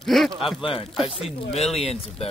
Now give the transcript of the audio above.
I've learned. I've seen millions of those.